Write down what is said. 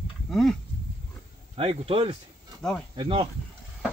Ай, готови ли сте? Давай. Едно.